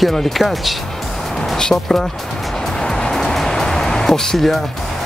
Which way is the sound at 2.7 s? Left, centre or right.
Centre.